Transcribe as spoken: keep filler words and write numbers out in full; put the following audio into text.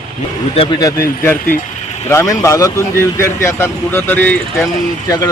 विद्यापीठाचे विद्यार्थी, ग्रामीण भागातून जे विद्यार्थी येतात, कुठंतरी त्यांच्याकडे.